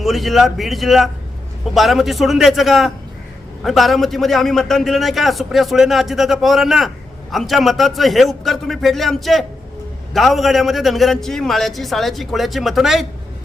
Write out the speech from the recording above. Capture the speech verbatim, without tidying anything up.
हिंगोली जिल्हा, बीड जिल्हा, मग बारामती सोडून द्यायचं का? आणि बारामतीमध्ये आम्ही मतदान दिलं नाही का सुप्रिया सुळेंना, अजितदादा पवारांना? आमच्या मताचं हे उपकार तुम्ही फेडले आमचे. गावगाड्यामध्ये धनगरांची, माळ्याची, साळ्याची, कोळ्याची मतं नाहीत.